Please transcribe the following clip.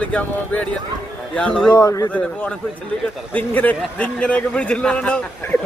വിളിക്കാൻ പോകാൻ പേടിയാണ്. ഇയാളുടെ ഫോൺ പിടിച്ചിട്ട് ഇതിങ്ങനെയൊക്കെ പിടിച്ചിട്ടുണ്ടാവും.